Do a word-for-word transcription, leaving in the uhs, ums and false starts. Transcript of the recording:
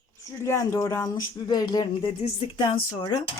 Jülyen doğranmış biberlerimi de dizdikten sonra.